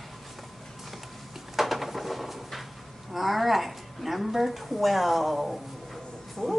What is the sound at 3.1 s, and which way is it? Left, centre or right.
A woman's voice, centre.